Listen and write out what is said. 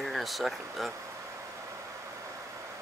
Here in a second, though.